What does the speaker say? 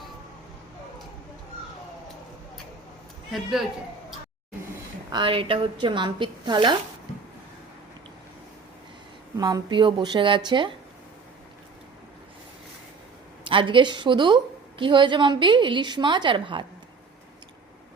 হেব্বি হয়েছে। আর এটা হচ্ছে মাম্পির থালা, মাম্পিও বসে গেছে। আজকে শুধু কি হয়েছে মাম্পি? ইলিশ মাছ আর ভাত।